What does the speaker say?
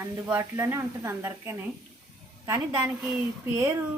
అందుబాటులోనే ఉంటుంది అందరికీ. కానీ దానికి పేరు.